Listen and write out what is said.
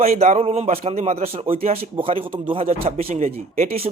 দারুল উলুম বাঁশকান্দি মাদ্রাসার ঐতিহাসিক বুখারী খতম 2026 ইংরেজি। এটি।